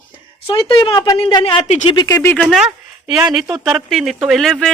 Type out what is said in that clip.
So ito yung mga paninda ni Ate GB, kaibigan, ha. Ayan, ito 13, ito 11.